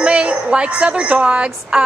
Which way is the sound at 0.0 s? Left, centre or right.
Right.